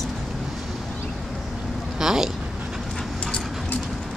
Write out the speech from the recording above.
Hi.